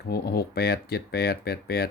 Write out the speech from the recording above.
68 78 88